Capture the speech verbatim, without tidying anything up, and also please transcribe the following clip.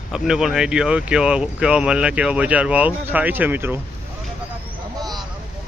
આપને પણ આઈડિયા આવે કેવા કેવા માલના કેવા બજાર ભાવ થાય છે મિત્રો.